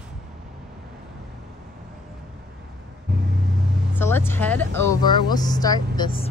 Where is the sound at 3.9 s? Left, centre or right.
Centre.